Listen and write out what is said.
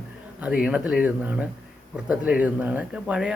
അത് ഈണത്തിലെഴുതുന്നതാണ്, വൃത്തത്തിലെഴുതുന്നതാണ് ഒക്കെ പഴയ.